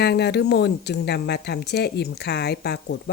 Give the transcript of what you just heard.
นางนฤมลจึงนำมาทำแช่อิ่มขายปรากฏ